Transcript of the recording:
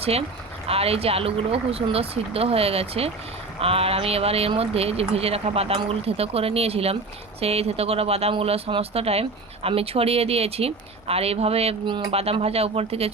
আর এই যে আলুগুলোও খুব সুন্দর সিদ্ধ হয়ে গেছে। আর আমি এবার এর মধ্যে যে ভেজে রাখা বাদামগুলো থেতো করে নিয়েছিলাম, সেই থেতো করা বাদামগুলো সমস্তটাই আমি ছড়িয়ে দিয়েছি। আর এইভাবে বাদাম ভাজা উপর থেকে।